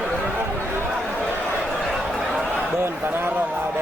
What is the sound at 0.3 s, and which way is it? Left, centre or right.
Chatter, right.